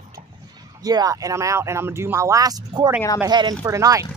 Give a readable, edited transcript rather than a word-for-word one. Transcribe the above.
Yeah, and I'm out, and I'm going to do my last recording, and I'm going to head in for tonight.